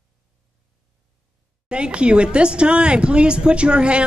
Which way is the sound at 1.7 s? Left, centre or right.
Right.